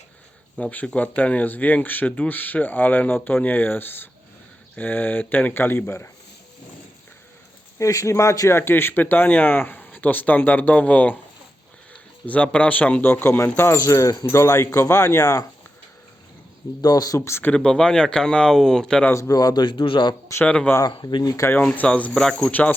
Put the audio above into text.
Na przykład ten jest większy, dłuższy, ale no to nie jest ten kaliber. Jeśli macie jakieś pytania, to standardowo zapraszam do komentarzy, do lajkowania, do subskrybowania kanału. Teraz była dość duża przerwa wynikająca z braku czasu.